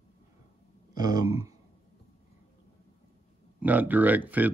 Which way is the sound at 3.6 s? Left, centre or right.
Centre.